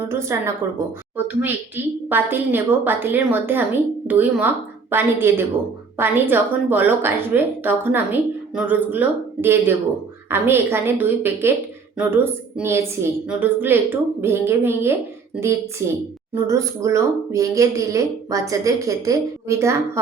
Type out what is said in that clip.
Noodles রান্না করব। প্রথমে একটি পাতিল নেব। পাতিলের মধ্যে আমি 2 মগ পানি দিয়ে দেব। পানি যখন বলক আসবে তখন আমি নুডলসগুলো দিয়ে দেব। আমি এখানে 2 প্যাকেট নুডলস নিয়েছি। নুডলসগুলো একটু ভেঙে ভেঙে দিচ্ছি। নুডলসগুলো ভেঙে দিলে বাচ্চাদের খেতে সুবিধা।